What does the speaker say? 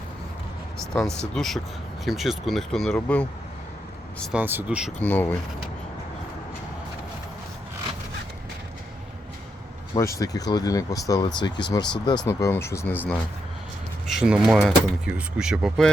Стан сидушок. Хімчистку ніхто не робив. Стан сидушок новий. Бачите, який холодильник поставили, це якийсь Мерседес, напевно, щось не знаю. Шина має там якихось куча паперів.